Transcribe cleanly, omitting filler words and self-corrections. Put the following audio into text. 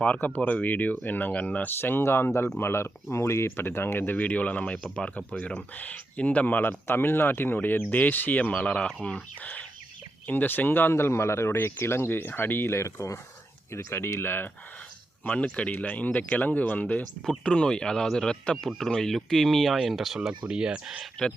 பார்க்க போகிற வீடியோ என்னங்கன்னா, செங்காந்தள் மலர் மூலிகை பற்றி தாங்க இந்த வீடியோவில் நம்ம இப்போ பார்க்க போகிறோம். இந்த மலர் தமிழ்நாட்டினுடைய தேசிய மலராகும். இந்த செங்காந்தள் மலருடைய கிழங்கு அடியில் இருக்கும். இதுக்கு அடியில் மண்ணுக்கடியில் இந்த கிழங்கு புற்றுநோய், அதாவது இரத்த புற்றுநோய், லுக்கீமியா என்று சொல்லக்கூடிய இரத்த